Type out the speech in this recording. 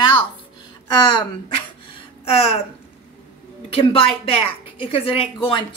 Mouth can bite back because it ain't going.